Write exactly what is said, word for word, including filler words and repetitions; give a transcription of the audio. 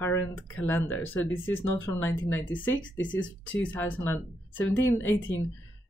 Current calendar. So this is not from nineteen ninety-six, this is two thousand seventeen, eighteen.